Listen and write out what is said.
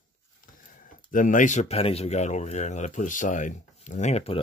Them nicer pennies we got over here that I put aside. I think I put